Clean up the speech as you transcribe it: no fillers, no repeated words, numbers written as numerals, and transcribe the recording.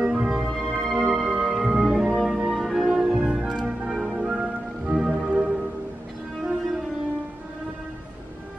(no speech)